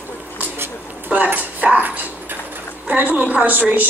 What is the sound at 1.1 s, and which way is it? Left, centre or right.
Speech, right.